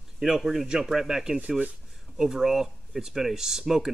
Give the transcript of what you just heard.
You know, we're going to jump right back into it. Overall, it's been a smoking